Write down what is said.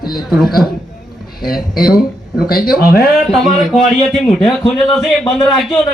એટલે પેલું કહું, એ પેલું કહી દઉં. હવે તમારે કોળીએથી મુઢે ખોલેલો છે એ બંધ રાખજો ને.